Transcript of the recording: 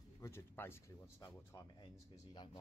Richard basically wants to know what time it ends because he don't like.